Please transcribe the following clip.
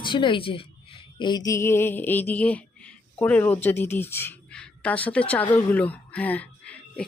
ছিল এই যে এইদিকে এইদিকে করে রোদ্রে দিয়ে দিয়েছি, তার সাথে চাদরগুলো। হ্যাঁ।